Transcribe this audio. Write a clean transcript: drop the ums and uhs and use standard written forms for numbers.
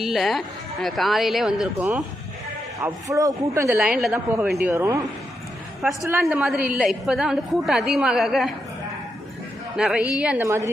இல்லை, நாங்கள் காலையிலே வந்திருக்கோம். அவ்வளோ கூட்டம். இந்த லைனில் தான் போக வேண்டி வரும். ஃபஸ்ட்டெல்லாம் இந்த மாதிரி இல்லை. இப்போ தான் வந்து கூட்டம் அதிகமாக ஆக நிறைய அந்த மாதிரி.